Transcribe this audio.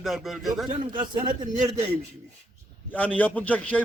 Bölgede. Yok canım, kaç senedir neredeymişmiş? Yani yapılacak şey.